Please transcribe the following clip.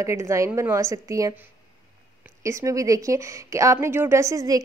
के डिज़ाइन बनवा सकती हैं। इसमें भी देखिए कि आपने जो ड्रेसेस देख।